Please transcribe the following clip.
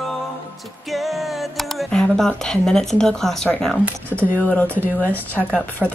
I have about 10 minutes until class right now, so to do a little to-do list checkup for the